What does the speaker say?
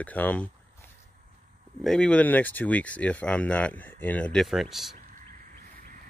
To come, maybe within the next 2 weeks if I'm not in a difference.